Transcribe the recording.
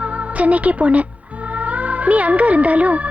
சென்னைக்கே போன. நீ அங்க இருந்தாலும்.